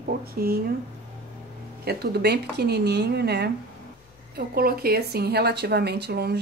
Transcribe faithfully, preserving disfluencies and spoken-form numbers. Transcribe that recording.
Um pouquinho, que é tudo bem pequenininho, né? Eu coloquei assim, relativamente longe.